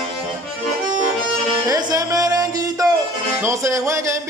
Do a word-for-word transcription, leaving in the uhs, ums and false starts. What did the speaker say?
Ese merenguito no se juega en